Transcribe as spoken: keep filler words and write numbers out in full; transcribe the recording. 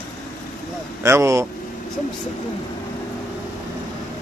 Evo. Samo sekundu.